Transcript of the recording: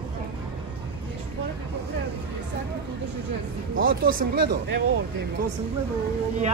A, to sam gledao. Evo ovdje ima. To sam gledao.